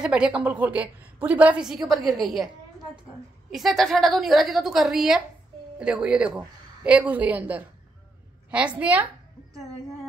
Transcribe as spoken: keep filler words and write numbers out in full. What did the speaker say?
बैठे कंबल खोल के, पूरी बर्फ इसी के ऊपर गिर गई है। इससे इतना ठंडा तो नहीं हो रहा जितना तू कर रही है। देखो ये देखो, एक घुस गई अंदर। है स्नेहा?